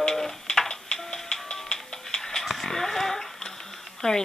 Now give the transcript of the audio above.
Alright.